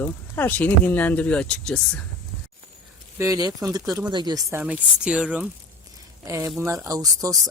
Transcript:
Her şeyini dinlendiriyor açıkçası. Böyle fındıklarımı da göstermek istiyorum. Bunlar Ağustos.